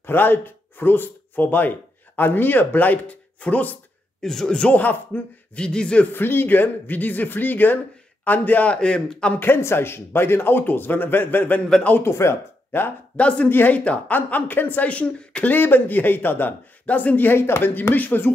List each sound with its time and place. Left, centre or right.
0.0 s speech: left
4.2 s speech: centre; by 5.2 s left
5.6 s speech: centre
6.1 s speech: left
8.7 s speech: centre
9.4 s speech: left
12.0 s speech: left
13.1 s speech: left
13.5 s speech: left
15.5 s speech: left
17.4 s speech: left